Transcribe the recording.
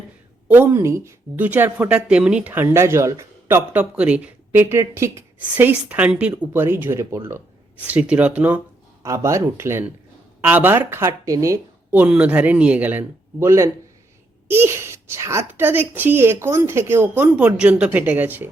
অমনি দু চার ফোঁটা তেমনি ঠান্ডা জল টপ টপ করে পেটের ঠিক সেই স্থানটির উপরেই ঝরে পড়ল। স্মৃতিরত্ন আবার উঠলেন, আবার খাট টেনে অন্য ধারে নিয়ে গেলেন। বললেন, ইহ, ছাদটা দেখছি একোন থেকে ওকোন পর্যন্ত ফেটে গেছে।